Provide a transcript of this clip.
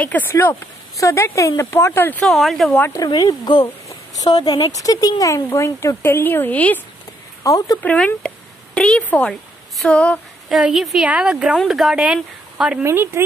Like a slope, so that in the pot also all the water will go. So the next thing I am going to tell you is how to prevent tree fall. So if you have a ground garden or many trees.